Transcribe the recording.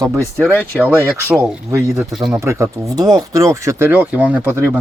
Особисті речі, але якщо ви їдете там, наприклад, вдвох, трьох, чотирьох і вам не потрібен.